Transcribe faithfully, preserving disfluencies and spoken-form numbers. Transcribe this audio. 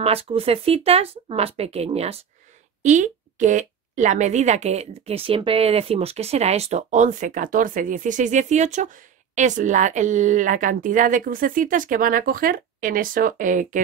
Más crucecitas más pequeñas y que la medida que, que siempre decimos, ¿qué será esto? once, catorce, dieciséis, dieciocho, es la, la cantidad de crucecitas que van a coger en eso eh, que